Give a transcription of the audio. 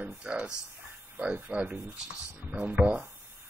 Pointers by value, which is the number.